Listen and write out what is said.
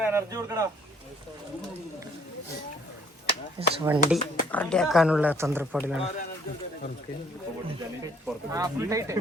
വണ്ടി റെഡിയാക്കാനുള്ള തന്ത്രപ്പാടിലാണ്.